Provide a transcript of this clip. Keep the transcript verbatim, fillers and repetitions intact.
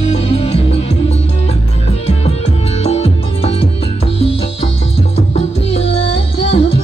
Bilakah.